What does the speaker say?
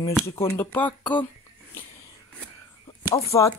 Il mio secondo pacco. Ho fatto.